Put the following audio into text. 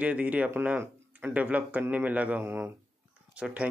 धीरे अपना डेवलप करने में लगा हुआ हूँ। So thank.